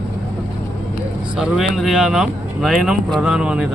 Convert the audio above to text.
సర్వేంద్రియానాం నయనం ప్రధానం అనే.